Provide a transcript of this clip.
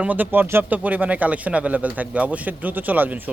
মধ্যে পর্যাপ্ত পরিমাণে কালেকশন অ্যাভেলেবেল থাকবে। অবশ্যই দ্রুত চলে আসবেন।